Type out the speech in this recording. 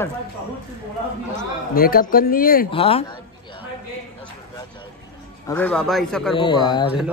Makeup कर लिए? हाँ। अबे बाबा ऐसा कर यार।